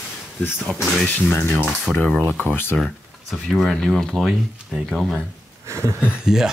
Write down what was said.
This is the operation manual for the roller coaster. So if you were a new employee, there you go, man. Yeah.